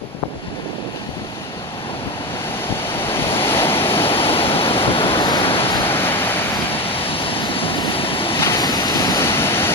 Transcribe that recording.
(no speech)